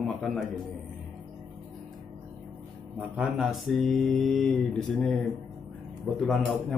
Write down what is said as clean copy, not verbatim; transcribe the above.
Makan lagi nih. Makan nasi di sini kebetulan lauknya.